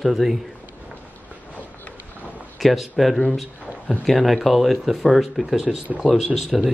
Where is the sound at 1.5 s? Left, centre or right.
Left.